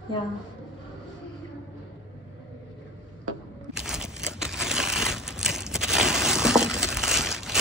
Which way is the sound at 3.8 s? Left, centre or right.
Centre.